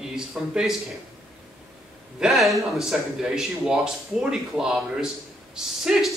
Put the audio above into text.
East from base camp. Then, on the second day, she walks 40 kilometers 60